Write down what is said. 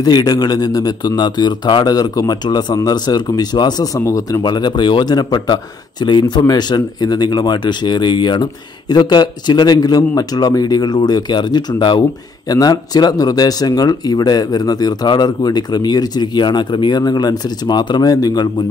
വിവിധയിടങ്ങളിൽ നിന്നും എത്തുന്ന തീർത്ഥാടകർക്കും മറ്റുള്ള സന്ദർശകർക്കും വിശ്വാസ സമൂഹത്തിനും വളരെ പ്രയോജനപ്പെട്ട ചില ഇൻഫർമേഷൻ ഇന്ന് നിങ്ങളുമായിട്ട് ഷെയർ ചെയ്യുകയാണ്. ഇതൊക്കെ ചിലരെങ്കിലും മറ്റുള്ള മീഡിയകളിലൂടെയൊക്കെ അറിഞ്ഞിട്ടുണ്ടാവും. എന്നാൽ ചില നിർദ്ദേശങ്ങൾ ഇവിടെ വരുന്ന തീർത്ഥാടകർക്ക് വേണ്ടി ക്രമീകരിച്ചിരിക്കുകയാണ്. ആ ക്രമീകരണങ്ങൾ അനുസരിച്ച് മാത്രമേ നിങ്ങൾ